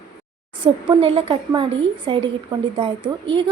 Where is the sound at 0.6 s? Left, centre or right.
Right.